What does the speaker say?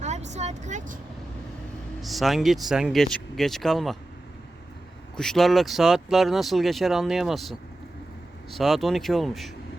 Abi saat kaç? Sen git, sen geç kalma. Kuşlarla saatler nasıl geçer anlayamazsın. Saat 12 olmuş.